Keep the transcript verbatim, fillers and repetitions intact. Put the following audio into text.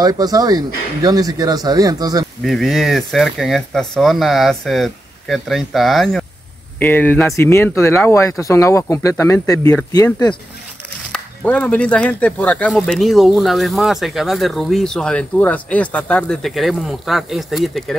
Y pasaba y yo ni siquiera sabía, entonces viví cerca en esta zona hace que treinta años. El nacimiento del agua, estas son aguas completamente vertientes. Bueno, mi linda gente, por acá hemos venido una vez más al canal de Rubí, sus aventuras. Esta tarde te queremos mostrar, este día te queremos